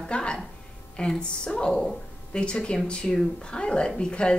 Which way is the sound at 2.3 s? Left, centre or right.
Centre.